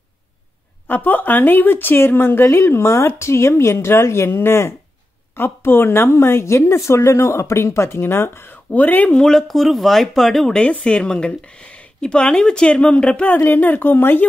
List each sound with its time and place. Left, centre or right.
0.8 s a woman's voice: left
5.4 s a woman's voice: left
8.0 s speech: left
8.7 s speech: left
9.1 s speech: centre
10.7 s a woman's voice: left
13.3 s speech: left